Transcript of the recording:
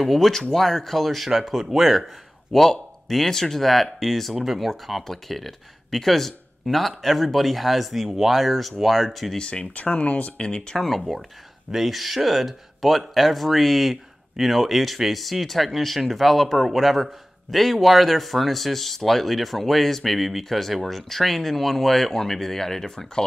Well, which wire color should I put where? Well, the answer to that is a little bit more complicated because not everybody has the wires wired to the same terminals in the terminal board. They should, but every, HVAC technician, developer, whatever, they wire their furnaces slightly different ways, maybe because they weren't trained in one way, or maybe they got a different color.